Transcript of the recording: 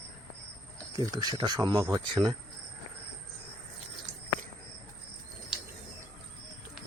কিন্তু সেটা সম্ভব হচ্ছে না।